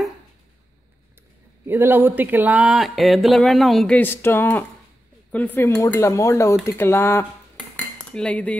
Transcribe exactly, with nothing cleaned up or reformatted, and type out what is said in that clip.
இதில் ஊற்றிக்கலாம், எதில் வேணால் உங்கள் இஷ்டம். குல்ஃபி மூடில் மோல்டில் ஊற்றிக்கலாம், இல்லை இது.